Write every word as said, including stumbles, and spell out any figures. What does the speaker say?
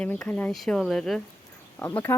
Kalanşoları. Bakar.